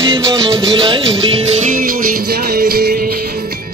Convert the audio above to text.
জীবন ধুলায় উড়ি উড়ি উড়ি যায় রে।